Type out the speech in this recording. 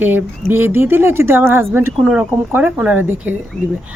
বিয়ে দিয়ে দিলে যদি আমার হাজব্যান্ড কোনো রকম করে ওনারা দেখে দিবে।